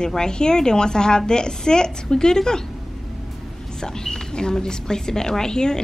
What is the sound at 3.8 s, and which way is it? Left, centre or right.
A woman's voice, left.